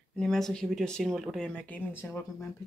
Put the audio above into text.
Wenn ihr mehr solche Videos sehen wollt oder ihr mehr Gaming sehen wollt mit meinem PC.